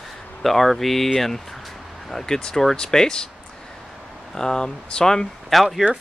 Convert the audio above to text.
the RV and good storage space. So I'm out here.